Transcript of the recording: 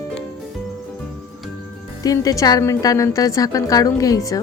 3 ते 4 मिनिटांनंतर झाकण काढून घ्यायचं.